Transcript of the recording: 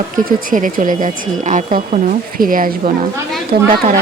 কিছু ছেড়ে চলে যাচ্ছি, আর কখনো ফিরে আসবো না। তোমরা তারা।